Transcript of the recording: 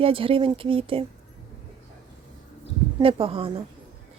5 гривень квіти. Непогано.